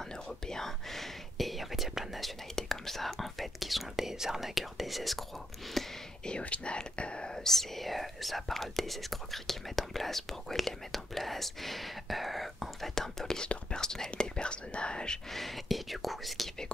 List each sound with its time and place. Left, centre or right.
0.5 s whispering: centre
6.4 s speech: left
7.3 s speech: centre
12.9 s whispering: centre
13.4 s whispering: left
15.3 s whispering: centre